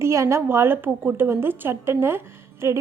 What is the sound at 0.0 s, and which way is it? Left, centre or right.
A woman's voice, right.